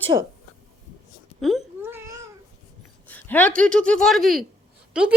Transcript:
হুম? হ্যাঁ, তুই টুপি পরবি, টুপি।